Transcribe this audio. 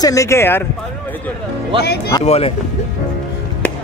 निक है यार। बॉल है।